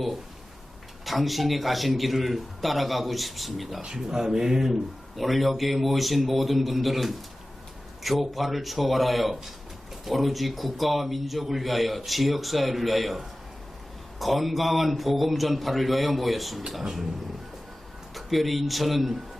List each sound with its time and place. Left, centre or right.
1.0 s speech: centre
3.8 s speech: centre
18.1 s speech: centre